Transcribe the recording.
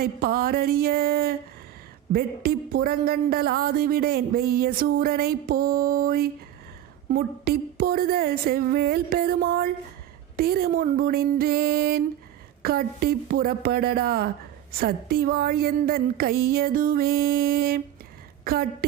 பாரறிய வெட்டி புறங்கண்டலாது விடேன் வெய்ய சூரனைப் போய் முட்டிப் பொருத செவ்வேல் பெருமாள் திருமுன்பு நின்றேன். கட்டி புறப்படடா சத்திவாழ் எந்தன் கையதுவே. கட்டி.